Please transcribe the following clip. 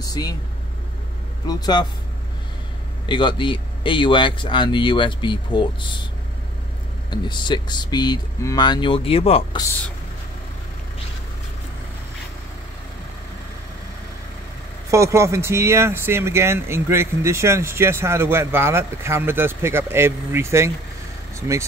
See, Bluetooth, you got the AUX and the USB ports, and your 6-speed manual gearbox. Full cloth interior, same again, in great condition. It's just had a wet valet. The camera does pick up everything, so it makes